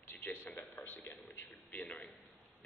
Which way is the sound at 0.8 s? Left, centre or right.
Left.